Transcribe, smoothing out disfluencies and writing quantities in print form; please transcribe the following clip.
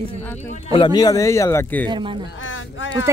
O la amiga de ella, la que... Hermana.